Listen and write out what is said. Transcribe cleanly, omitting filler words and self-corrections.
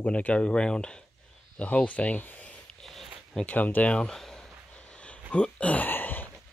Going to go round the whole thing and come down.